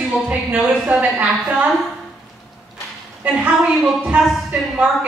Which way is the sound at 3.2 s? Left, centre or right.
Centre.